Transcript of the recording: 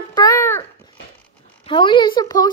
How are you supposed